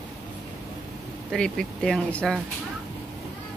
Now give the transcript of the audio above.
350 ang isa.